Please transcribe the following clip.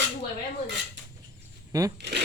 หวยไว้มื้อนี้ ฮะ